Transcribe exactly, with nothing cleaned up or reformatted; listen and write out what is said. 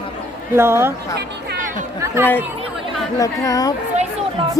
เหรอ อะไรเหรอครับ สวยสุดหล่อ